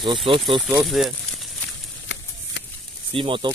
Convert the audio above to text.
Slow, slow, slow, slow 先。See motor.